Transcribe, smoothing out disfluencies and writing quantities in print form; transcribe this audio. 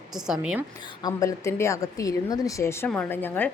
സമയം അമ്പലത്തിന്റെ അകത്ത് ഇരുന്നതിന് ശേഷമാണ് ഞങ്ങൾ.